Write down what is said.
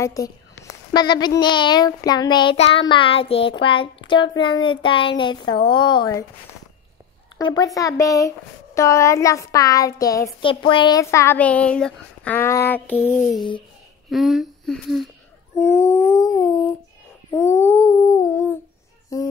Vas a tener planeta Marte, cuatro planetas en el Sol. Y puedes saber todas las partes que puedes saber aquí.